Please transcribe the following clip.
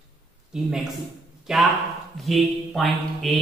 की मैक्सिमम, क्या ये पॉइंट ए।